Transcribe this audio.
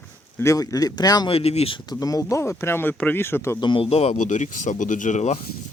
Прямо і лівіше то до Молдови, прямо і правіше то до Молдови або до Ріксоса, або до Джерела.